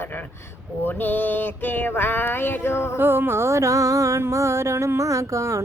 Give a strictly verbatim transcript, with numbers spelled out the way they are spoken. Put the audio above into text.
કોને કહેવાય જો? ઓ મરણ મરણમાં ઘણો.